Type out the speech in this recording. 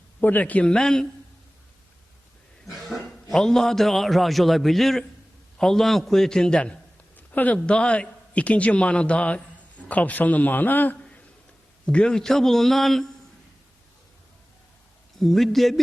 Buradaki men Allah'a da raci olabilir, Allah'ın kudretinden. Fakat daha ikinci mana, daha kapsamlı mana, gökte bulunan müdebbir.